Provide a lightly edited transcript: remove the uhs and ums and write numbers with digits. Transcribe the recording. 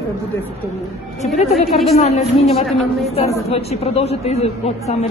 Буде ефективною. Чи будете ви кардинально змінювати міністерство, чи продовжити от саме?